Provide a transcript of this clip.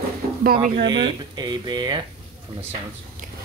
Bobby Herbert. A. Bear from the Saints.